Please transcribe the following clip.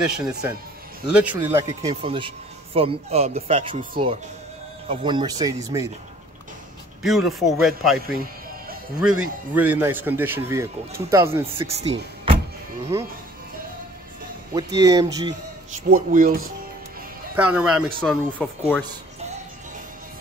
It's in. Literally like it came from the factory floor of when Mercedes made it. Beautiful red piping. Really, really nice condition vehicle. 2016. With the AMG sport wheels, panoramic sunroof, of course.